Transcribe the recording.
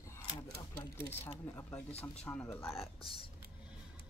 Have it up like this, having it up like this. I'm trying to relax.